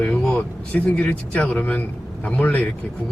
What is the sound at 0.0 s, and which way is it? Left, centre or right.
Speech, centre.